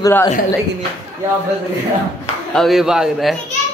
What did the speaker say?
रहा है, लेकिन यहाँ फंस गया, अब ये भाग रहा है।